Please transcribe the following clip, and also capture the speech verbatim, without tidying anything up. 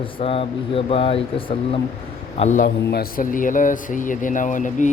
وصحبه وبارك وسلم। اللهم صل على سيدنا ونبي।